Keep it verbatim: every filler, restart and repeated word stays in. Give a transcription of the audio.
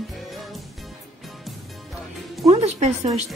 Quando as pessoas